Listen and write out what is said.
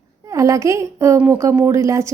అలాగే ఒక 3 ఇలాచి.